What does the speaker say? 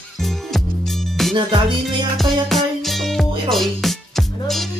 Dinadali na yata ito, Eroy. Ano?